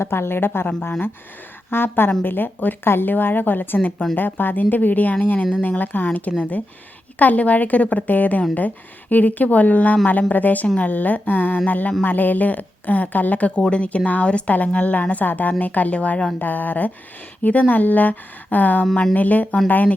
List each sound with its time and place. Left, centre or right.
0.0 s speech: left
1.7 s speech: left
13.6 s speech: left
16.4 s speech: left